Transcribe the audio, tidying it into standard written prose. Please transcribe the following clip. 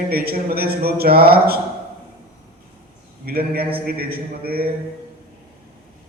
टेन्शनमध्ये, slow charge. Villain गँग सगळी टेन्शनमध्ये.